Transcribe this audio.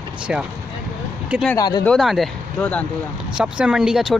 अच्छा, कितने दांत है? दो दांत है? दो दांत, दो दांत। सबसे मंडी का छोटा।